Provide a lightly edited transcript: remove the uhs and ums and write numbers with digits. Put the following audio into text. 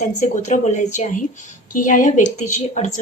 त्यांचे गोत्र बोलायचे आहे की ह्या या व्यक्तीची अडचण.